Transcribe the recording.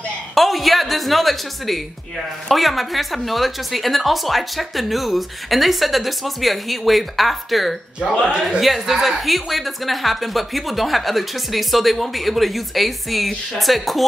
Oh yeah, there's no electricity. Yeah. Oh yeah, my parents have no electricity. And then also I checked the news and they said that there's supposed to be a heat wave after. What? Yes, there's a heat wave that's gonna happen, but people don't have electricity, so they won't be able to use AC to cool.